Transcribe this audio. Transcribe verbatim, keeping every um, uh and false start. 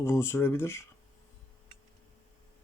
Uzun sürebilir.